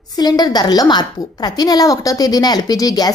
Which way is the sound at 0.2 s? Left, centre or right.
Left.